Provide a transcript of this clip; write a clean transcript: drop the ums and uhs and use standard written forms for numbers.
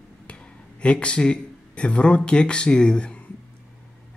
6 ευρώ και 6.